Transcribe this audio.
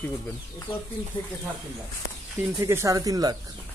কি করবেন? এটা 3 থেকে 3.5 লাখ। 3 থেকে 3.5 লাখ।